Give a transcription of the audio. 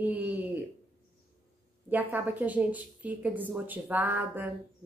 E acaba que a gente fica desmotivada,